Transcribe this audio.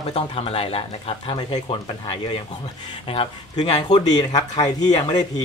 ไม่ต้องทำอะไรแล้วนะครับ ถ้าไม่ใช่คนปัญหาเยอะอย่างผมนะครับ คืองานโคตรดีนะครับ ใครที่ยังไม่ได้